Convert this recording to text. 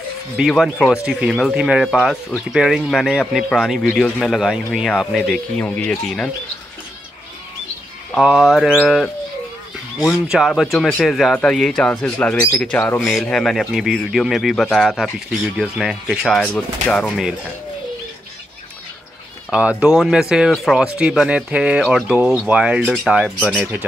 B1 frosty female थी मेरे पास, उसकी पेयरिंग मैंने अपनी पुरानी वीडियोस में लगाई हुई हैं, आपने देखी होंगी यकीनन। और उन 4 बच्चों में से ज़्यादातर यही चांसेस लग रहे थे कि चारों मेल हैं। मैंने अपनी वीडियो में भी बताया था पिछली वीडियोस में कि शायद वो चारों मेल हैं। 2 उनमें से फ्रॉस्टी बने थे और 2 वाइल्ड टाइप बने थे।